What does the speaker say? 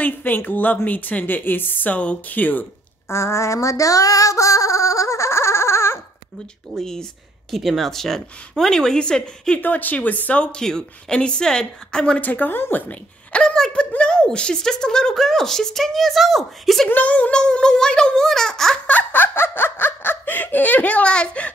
Think Love Me Tender is so cute. I'm adorable. Would you please keep your mouth shut? Well, anyway, he said he thought she was so cute. And he said, I want to take her home with me. And I'm like, but no, she's just a little girl. She's 10 years old. He said, no, no, no, I don't want to. He realized